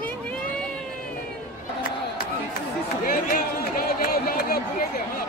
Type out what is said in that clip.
जाओ जाओ जाओ जाओ।